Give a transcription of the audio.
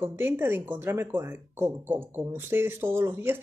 Contenta de encontrarme con ustedes todos los días.